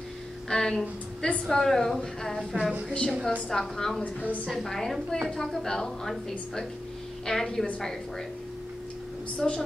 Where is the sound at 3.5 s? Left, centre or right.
Centre.